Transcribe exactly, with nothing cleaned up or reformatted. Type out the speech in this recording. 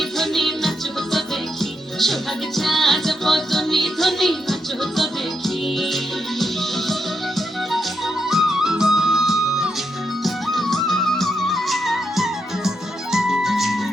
ধ্বনি নাচ হতো দেখি, সোহাগ চাঁদ বদনি ধ্বনি নাচ হতো দেখি।